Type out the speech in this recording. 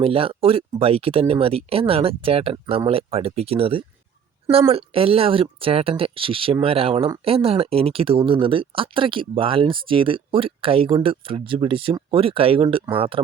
ഒരു ബൈക്ക് തന്നെ മതി എന്നാണ് ചേട്ടൻ നമ്മളെ പഠിപ്പിക്കുന്നത്. നമ്മൾ എല്ലാവരും ചേട്ടന്റെ ശിഷ്യന്മാരാവണം എന്നാണ് എനിക്ക് തോന്നുന്നത്. അത്രയ്ക്ക് ബാലൻസ് ചെയ്ത് ഒരു കൈകൊണ്ട് ഫ്രിഡ്ജ് പിടിച്ചും ഒരു കൈകൊണ്ട് മാത്രം.